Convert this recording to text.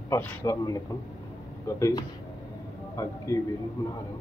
अस्सलाम वालेकुम गाइस, आज की वीडियो बना रहा हूँ।